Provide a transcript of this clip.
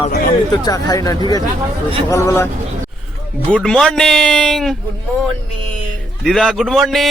আর আমি তো চা খাই না, ঠিক আছে? তো সকালবেলা good morning. Good morning. দিদা, গুড মর্নিং।